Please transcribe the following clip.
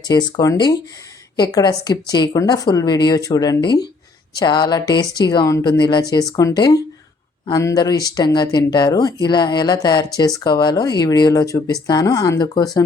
చేసుకోండి. ఎక్కడ స్కిప్ చేయకుండా ఫుల్ వీడియో చూడండి. చాలా టేస్టీగా ఉంటుంది. ఇలా చేసుకుంటే అందరూ ఇష్టంగా తింటారు. ఇలా ఎలా తయారు చేసుకోవాలో ఈ వీడియోలో చూపిస్తాను. అందుకోసం.